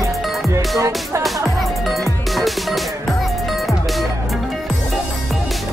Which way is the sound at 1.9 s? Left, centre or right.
Centre.